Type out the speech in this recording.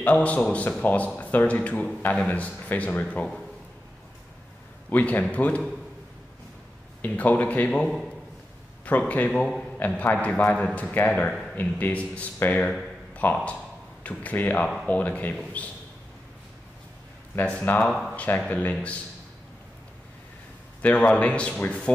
It also supports 32 elements Phasarray probe. We can put encoder cable, probe cable, and pipe divider together in this spare part to clear up all the cables. Let's now check the links. There are links with